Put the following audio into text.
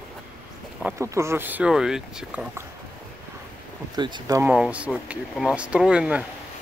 А тут уже все, видите как. Вот эти дома высокие понастроены.